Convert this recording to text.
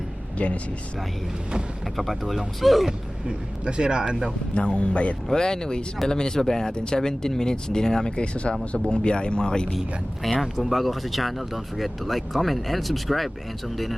Genesis dahil nagpapatulong si Ed Nasiraan daw. Ng bayad. Well, anyways, ilang minutes ba biyahe natin? 17 minutes. Hindi na namin kayo sasama sa buong biyahe, mga kaibigan. Ayan, kung bago ka sa channel, don't forget to like, comment, and subscribe. And sundin na